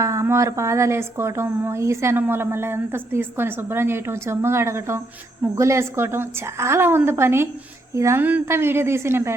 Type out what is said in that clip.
అమ్మవారి పాదాలు వేసుకోవటం, ఈశాన్య మూల మళ్ళీ అంతా తీసుకొని శుభ్రం చేయటం, చెమ్ము కడగటం, ముగ్గులు వేసుకోవటం, చాలా ఉంది పని. ఇదంతా వీడియో తీసి నేను.